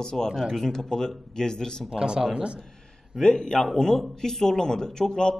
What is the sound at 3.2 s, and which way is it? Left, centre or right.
A man's voice, centre.